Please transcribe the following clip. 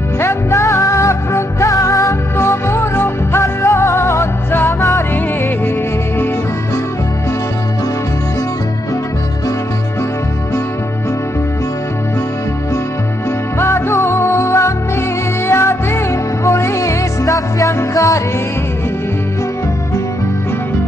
E andà affrontandu puru all'otra mari. Ma tu a mia ti vulisti affiancari.